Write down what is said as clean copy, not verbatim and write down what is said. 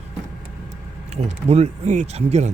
문을 잠겨놨.